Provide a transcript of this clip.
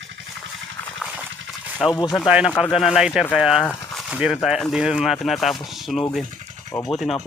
Naubusan tayo ng karga ng lighter kaya hindi rin natin natapos sunugin. O buti na.